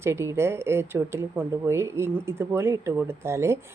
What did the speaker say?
ചെടിയുടെ ചുവട്ടിൽ കൊണ്ടുപോയി ഇതുപോലെ ഇട്ട് കൊടുത്താൽ.